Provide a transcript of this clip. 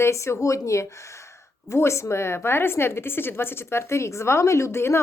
Сьогодні 8 вересня 2024 рік. З вами людина.